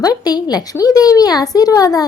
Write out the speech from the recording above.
కాబట్టి లక్ష్మీదేవి ఆశీర్వాదాన్ని.